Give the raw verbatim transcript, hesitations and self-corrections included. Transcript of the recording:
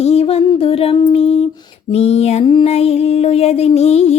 నీవందురమ్మి. నీ అన్న ఇల్లు యది నీ.